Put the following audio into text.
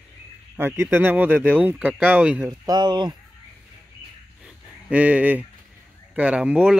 Aquí tenemos desde un cacao injertado, carambola.